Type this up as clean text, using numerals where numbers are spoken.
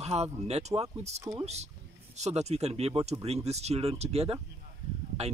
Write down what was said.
Have network with schools so that we can be able to bring these children together. I